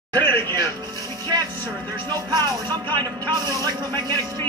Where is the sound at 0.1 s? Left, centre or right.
Left.